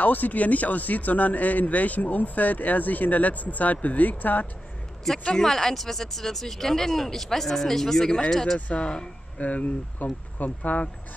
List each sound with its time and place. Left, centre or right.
0.0 s a man's voice: left
5.2 s speech: left
9.4 s a man's voice: left